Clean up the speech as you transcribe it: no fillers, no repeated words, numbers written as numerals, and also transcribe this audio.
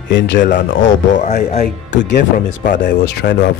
Angel and all, but I could get from his part that he was trying to